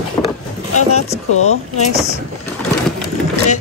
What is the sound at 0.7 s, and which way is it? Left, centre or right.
Speech, left.